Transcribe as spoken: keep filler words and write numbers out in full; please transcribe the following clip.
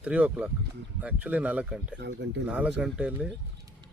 Three ಓ clock actually ನಾಲ್ಕು ಗಂಟೆ. ನಾಲ್ಕು ಗಂಟೆ. ನಾಲ್ಕು ಗಂಟೆಯಲ್ಲಿ.